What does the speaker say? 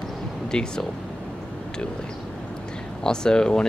Diesel dually. Also, I wanted